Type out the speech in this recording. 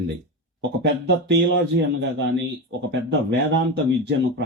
ఒక పెద్ద థియలాజియన్గా కానీ ఒక పెద్ద వేదాంత విద్యను.